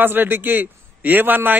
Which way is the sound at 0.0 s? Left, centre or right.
Right.